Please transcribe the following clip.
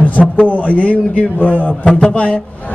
सबको यही उनकी फ़लसफ़ा है।